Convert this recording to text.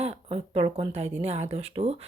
ತೊಳ್ಕೊತಾ ಇದ್ದೀನಿ ಆದಷ್ಟು.